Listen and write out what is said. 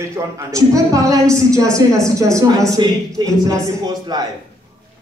Tu peux parler à une situation et la situation va se déplacer.